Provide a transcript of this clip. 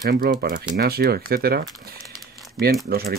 Ejemplo, para gimnasio, etcétera. Bien, los